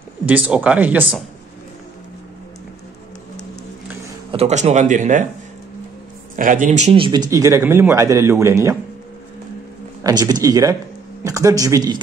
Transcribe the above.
10 au carré هي 100. Donc شنو غندير هنايا؟ غادي نمشي نجبد y من المعادلة الأولانية، غنجبد y، نقدر تجبد x.